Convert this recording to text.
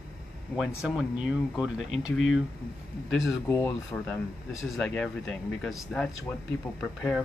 When someone new go to the interview, this is gold for them. This is like everything, because that's what people prepare.